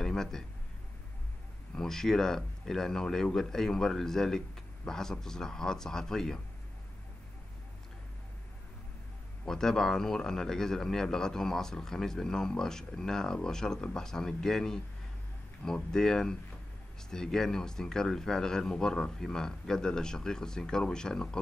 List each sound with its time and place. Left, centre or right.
0.0 s a sound: centre
1.8 s a man's voice: centre
9.4 s a man's voice: centre